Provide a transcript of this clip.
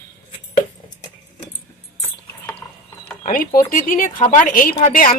আমি প্রতিদিনের খাবার এইভাবে।